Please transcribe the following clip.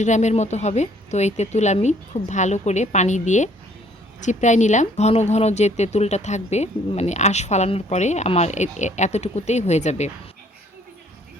গ্রামের মতো হবে। তো এই তেঁতুল আমি খুব ভালো করে পানি দিয়ে চিপড়াই নিলাম। ঘন ঘন যে তেঁতুলটা থাকবে, মানে আঁশ ফালানোর পরে আমার এতটুকুতেই হয়ে যাবে।